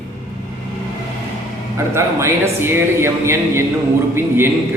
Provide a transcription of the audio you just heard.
அடுத்தாக -7 mn என்னும் உறுப்பின் எண்.